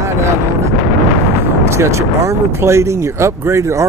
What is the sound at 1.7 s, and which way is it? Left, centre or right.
Speech, right.